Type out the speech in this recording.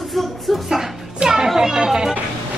吃啥？